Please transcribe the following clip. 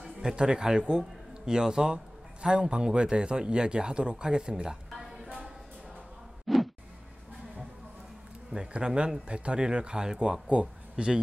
배터리 갈고 이어서 사용 방법에 대해서 이야기하도록 하겠습니다. 네, 그러면 배터리를 갈고 왔고 이제.